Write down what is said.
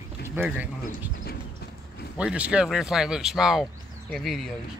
It's bigger than it looks. We discovered everything looks small in videos.